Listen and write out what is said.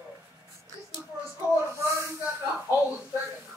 It's the first quarter, bro. You got the whole second.